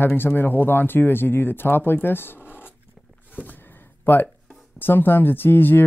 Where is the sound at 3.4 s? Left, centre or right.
Left.